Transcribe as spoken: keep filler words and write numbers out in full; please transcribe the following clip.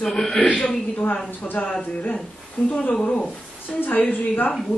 적으로 보수적이기도 한 저자들은 공통적으로 신자유주의가